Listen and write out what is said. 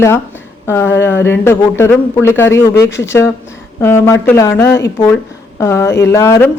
രണ്ട് കൂട്ടരും പുള്ളിക്കാരിയെ ഉപേക്ഷിച്ച മട്ടിലാണ് ഇപ്പോൾ എല്ലാവരും.